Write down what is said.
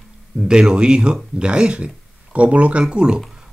De los hijos de AR. ¿Cómo lo calculo?